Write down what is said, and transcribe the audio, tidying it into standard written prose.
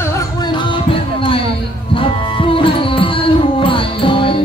Ôi nó piếng đảy khắp ꞌlú đảy ꞌlú ai loi.